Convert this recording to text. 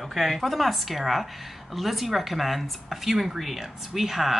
Okay. For the mascara, Lizzie recommends a few ingredients. We have